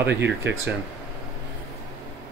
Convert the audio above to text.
The heater kicks in.